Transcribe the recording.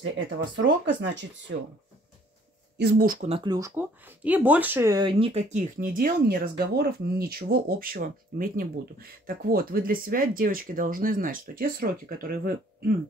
Этого срока, значит, все. Избушку на клюшку. И больше никаких ни дел, ни разговоров, ничего общего иметь не буду. Так вот, вы для себя, девочки, должны знать, что те сроки, которые вы